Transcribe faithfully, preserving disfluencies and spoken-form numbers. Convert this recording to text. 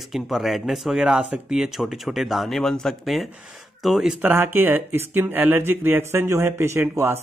Skin पर redness वगैरह आ सकती है, छोटे छोटे दाने बन सकते हैं। तो इस तरह के skin allergic reaction जो है पेशेंट को आ।